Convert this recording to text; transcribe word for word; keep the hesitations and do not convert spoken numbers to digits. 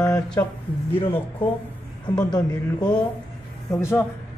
살짝 밀어넣고 한 번 더 밀고 여기서.